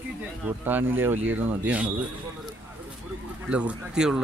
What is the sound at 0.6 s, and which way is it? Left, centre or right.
Speech, centre.